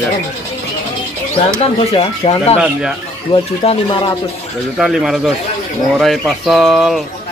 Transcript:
Jantan bos ya, jantan. Jantan ya. 2.500.000. 2.500.000. Murai pastel.